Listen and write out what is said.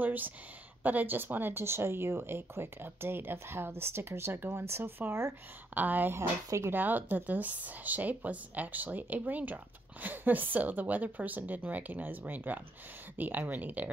But I just wanted to show you a quick update of how the stickers are going so far. I have figured out that this shape was actually a raindrop. So the weather person didn't recognize raindrop. The irony there.